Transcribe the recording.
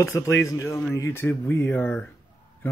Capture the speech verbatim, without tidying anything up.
What's up, ladies and gentlemen of YouTube? We are